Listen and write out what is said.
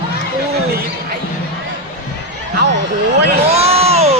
เอ้าโอ้โห โอ้